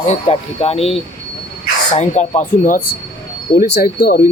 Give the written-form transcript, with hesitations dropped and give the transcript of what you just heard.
आहे. त्या ठिकाणी सायंकाळपासूनच पोलीस आयुक्त अरविंद.